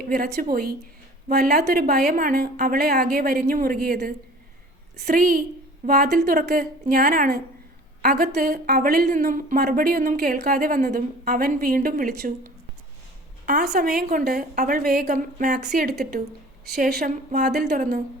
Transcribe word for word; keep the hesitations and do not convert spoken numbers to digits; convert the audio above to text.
വിറച്ചുപോയി. വല്ലാത്തൊരു ഭയമാണ് അവളെ ആകെ വരിഞ്ഞു മുറുകിയത്. ശ്രീ, വാതിൽ തുറക്ക്, ഞാനാണ്. അകത്ത് അവളിൽ നിന്നും മറുപടിയൊന്നും കേൾക്കാതെ വന്നതും അവൻ വീണ്ടും വിളിച്ചു. ആ സമയം കൊണ്ട് അവൾ വേഗം മാക്സി എടുത്തിട്ടു. ശേഷം വാതിൽ തുറന്നു.